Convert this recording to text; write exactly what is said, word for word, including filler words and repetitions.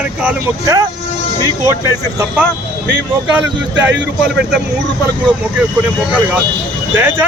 కాళ్ళు మొక్కితే మీకు ఓట్లు వేసారు తప్ప మీ ముఖాలు చూస్తే ఐదు రూపాయలు పెడితే మూడు రూపాయలు కూడా మొక్కే కొనే ముఖాలు కాదు. దయచేసి.